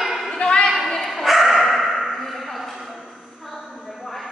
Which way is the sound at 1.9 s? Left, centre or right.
Centre.